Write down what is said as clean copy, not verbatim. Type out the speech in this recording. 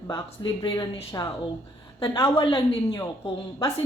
Box. Libre ra ni siya og tan-awa lang ninyo kung basin.